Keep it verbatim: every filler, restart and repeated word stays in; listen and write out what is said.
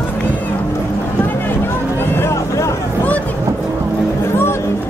Παναγιώτη! Φούτι! Φούτι!